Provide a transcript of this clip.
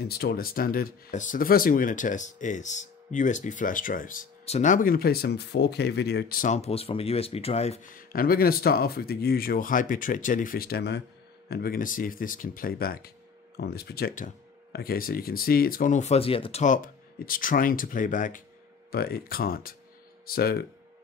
Installed as standard. So the first thing we're going to test is USB flash drives. So now we're going to play some 4K video samples from a USB drive, and we're going to start off with the usual high bitrate jellyfish demo, and we're going to see if this can play back on this projector. Okay, so you can see it's gone all fuzzy at the top. It's trying to play back, but it can't. So